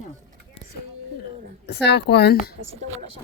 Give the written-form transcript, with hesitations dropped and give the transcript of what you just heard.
Si Lola. Sa kwan. Kasi daw wala siya.